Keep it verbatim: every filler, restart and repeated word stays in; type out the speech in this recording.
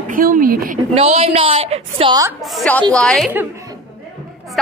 Kill me. No, I'm not. Stop. Stop lying.